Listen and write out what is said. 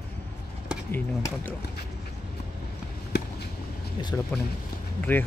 Y no encontró. Eso lo pone en riesgo.